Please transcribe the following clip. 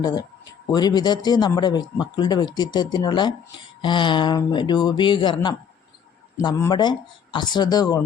ഒരു വിധത്തിൽ നമ്മുടെ മക്കളുടെ വ്യക്തിത്വത്തിനുള്ള രൂപീകരണം നമ്മുടെ അശ്രദ്ധ.